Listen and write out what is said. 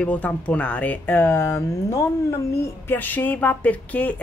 Tamponare. Non mi piaceva perché